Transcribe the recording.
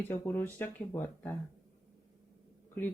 적으로 시작해 보았다. 그리고.